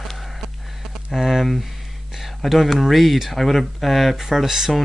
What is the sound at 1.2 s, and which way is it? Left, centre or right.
Speech, centre.